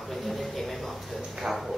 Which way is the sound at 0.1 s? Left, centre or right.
Centre.